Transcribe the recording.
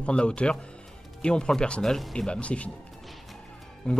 Prendre la hauteur, et on prend le personnage, et bam, c'est fini. Donc